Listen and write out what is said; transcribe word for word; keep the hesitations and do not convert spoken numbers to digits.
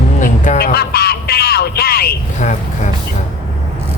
หนึ่งเก้า แล้วก็สามเก้าใช่ ครับครับครับ